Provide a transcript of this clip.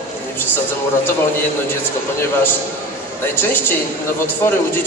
Nie przesadzam, uratował niejedno dziecko, ponieważ najczęściej nowotwory u dzieci